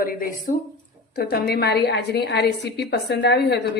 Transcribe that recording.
કરી દઈશું. તો તમને મારી આજની આ રેસીપી પસંદ આવી હોય તો